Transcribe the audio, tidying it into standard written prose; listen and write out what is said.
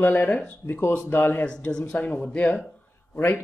Letters because dal has jazm sign over there, right?